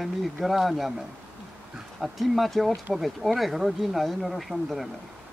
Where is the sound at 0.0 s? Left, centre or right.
Centre.